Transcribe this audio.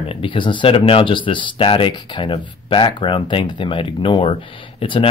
Because instead of now just this static kind of background thing that they might ignore, it's an